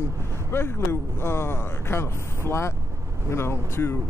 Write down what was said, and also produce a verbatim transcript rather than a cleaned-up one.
Basically, uh, kind of flat, you know, to